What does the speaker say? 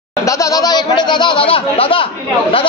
दादा दादा, एक मिनिट, दादा दादा दादा दादा.